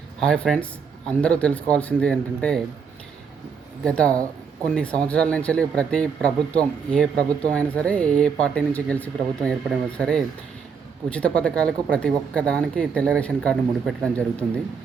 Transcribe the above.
Hi friends, అందరూ తెలుసుకోవాల్సింది ఏంటంటే గత కొన్ని సంవత్సరాల నుంచి ప్రతి ప్రభుత్వం, ఏ ప్రభుత్వం అయినా సరే, ఏ పార్టీ నుంచి గెలిచి ప్రభుత్వం ఏర్పడినా సరే, ఉచిత పథకాలకు ప్రతి ఒక్క దానికి తెల్ల రేషన్ కార్డును ముడిపెట్టడం జరుగుతుంది.